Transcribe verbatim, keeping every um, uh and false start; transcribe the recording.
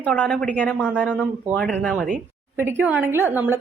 തൊടാനോ പിടിക്കാനോ മാന്താനോ ഒന്നും പോകാണ്ടിരുന്നാൽ മതി. പിടിക്കുവാണെങ്കിൽ നമ്മൾ.